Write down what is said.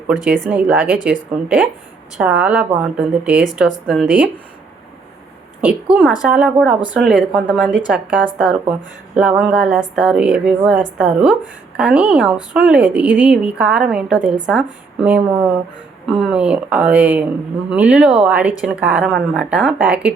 ఎప్పుడు చేసినా ఇలాగే చేసుకుంటే చాలా బాగుంటుంది, టేస్ట్ వస్తుంది. ఎక్కువ మసాలా కూడా అవసరం లేదు. కొంతమంది చెక్క వేస్తారు, లవంగాలు వేస్తారు, ఏవేవో వేస్తారు, కానీ అవసరం లేదు. ఇది ఈ కారం ఏంటో తెలుసా, మేము మిల్లులో ఆడించిన కారం అనమాట. ప్యాకెట్.